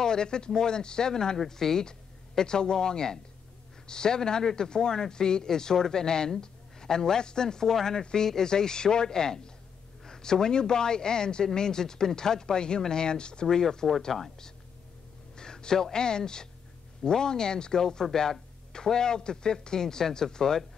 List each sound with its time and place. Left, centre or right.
0.0 s speech: left
13.5 s speech: centre
15.3 s speech: left